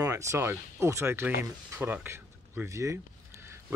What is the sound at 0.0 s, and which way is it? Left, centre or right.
Speech, right.